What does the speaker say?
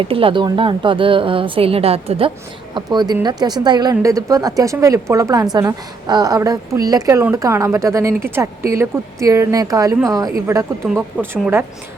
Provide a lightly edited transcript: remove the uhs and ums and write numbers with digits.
ആയിട്ടില്ല, അതുകൊണ്ടാണ് കേട്ടോ അത് സെയിലിനിടാത്തത്. അപ്പോൾ ഇതിന്റെ അത്യാവശ്യം തൈകളുണ്ട്. ഇതിപ്പോൾ അത്യാവശ്യം വലുപ്പമുള്ള പ്ലാന്റ്സാണ്. അവിടെ പുല്ലൊക്കെ ഉള്ളതുകൊണ്ട് കാണാൻ പറ്റാതെ തന്നെ എനിക്ക് ചട്ടിയിൽ കുത്തിയതിനേക്കാളും ഇവിടെ കുത്തുമ്പോൾ കുറച്ചും കൂടെ